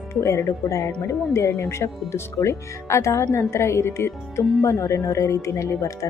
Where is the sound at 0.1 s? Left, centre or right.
Left.